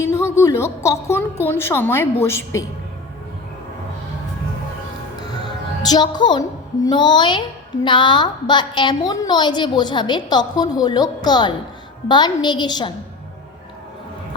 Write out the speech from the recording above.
চিহ্নগুলো কখন কোন সময় বসবে। যখন নয়, না বা এমন নয় যে বোঝাবে, তখন হলো কাল বা নেগেশন।